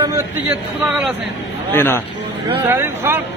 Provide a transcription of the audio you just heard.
O'tdi ketdi, xudo xohlasa. Ena. Zaril xalq.